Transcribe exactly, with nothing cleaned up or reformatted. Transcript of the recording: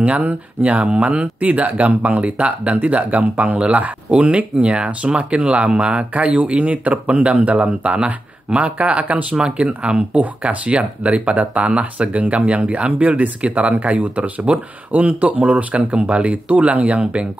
Ringan, nyaman, tidak gampang litak, dan tidak gampang lelah. Uniknya, semakin lama kayu ini terpendam dalam tanah, maka akan semakin ampuh khasiat daripada tanah segenggam yang diambil di sekitaran kayu tersebut untuk meluruskan kembali tulang yang bengkok.